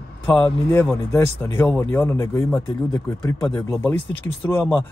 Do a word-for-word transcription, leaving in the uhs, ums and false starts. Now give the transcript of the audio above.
Pa ni lijevo, ni desno, ni ovo, ni ono, nego imate ljude koji pripadaju globalističkim strujama.